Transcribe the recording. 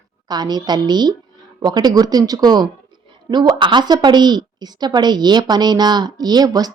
కానీ తల్లి, ఒకటి గుర్తుంచుకో, నువ్వు ఆశపడి ఇష్టపడే ఏ పనైనా, ఏ వస్తువు.